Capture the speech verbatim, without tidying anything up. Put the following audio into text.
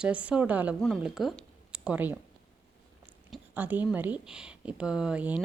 ஸ்ட்ரெஸ்ஸோட அளவும் நம்மளுக்கு குறையும். அதே மாதிரி இப்போ என்ன.